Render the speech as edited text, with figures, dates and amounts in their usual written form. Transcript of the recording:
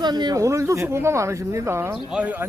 님 오늘도 수고가 많으십니다. 아유, 아니.